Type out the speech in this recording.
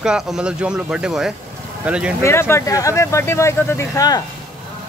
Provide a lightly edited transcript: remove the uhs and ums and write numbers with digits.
का मतलब जो हम लोग बर्थडे बॉय है, पहले जो मेरा बर्थडे, अबे बर्थडे बॉय को तो दिखा।